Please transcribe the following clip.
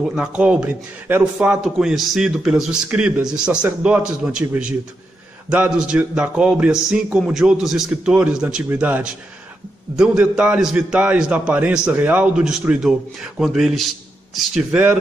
Na cobre era o fato conhecido pelos escribas e sacerdotes do Antigo Egito. Dados da cobre, assim como de outros escritores da Antiguidade, dão detalhes vitais da aparência real do destruidor, quando ele estiver.